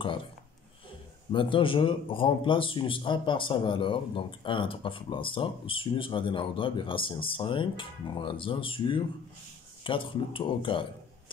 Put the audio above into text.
Carré. Maintenant, je remplace sinus A par sa valeur. Donc 1 تبقى في بلاصتها، sinus غادي نعوضها ب racine 5 moins 1 sur 4 le tout au carré.